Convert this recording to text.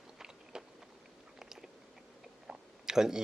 한